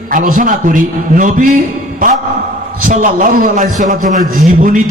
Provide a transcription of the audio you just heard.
আলোচনা করি, নবী পাক সাল্লাল্লাহু আলাইহি সাল্লামের জীবনী।